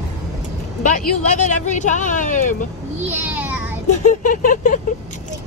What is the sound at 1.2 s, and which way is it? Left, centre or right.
Speech, left.